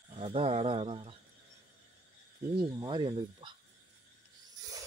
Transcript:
அடா அடா அடா அடா, பூ மாதிரி வந்துருக்குப்பா.